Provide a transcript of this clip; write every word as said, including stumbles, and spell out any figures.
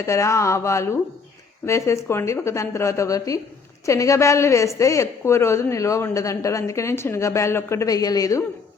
జీలకర్ర, ఆవాలు వేసేసుకోండి ఒకదాని తర్వాత ఒకటి. శనగబ్యాళ్ళు వేస్తే ఎక్కువ రోజులు నిల్వ ఉండదంటారు, అందుకే నేను శనగబ్యాళ్ళు ఒక్కటి వేయలేదు.